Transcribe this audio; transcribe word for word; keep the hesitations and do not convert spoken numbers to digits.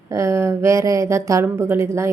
வேறு ஏதாவது தழும்புகள் இதெல்லாம்.